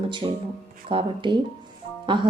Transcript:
చేయును. కాబట్టి.